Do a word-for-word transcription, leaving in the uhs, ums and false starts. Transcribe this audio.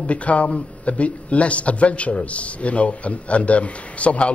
Become a bit less adventurous, you know, and, and um, somehow.